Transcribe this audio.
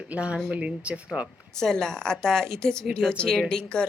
लहान मुलींचे फ्रॉक. चला, आता इथेच व्हिडिओची एंडिंग कर.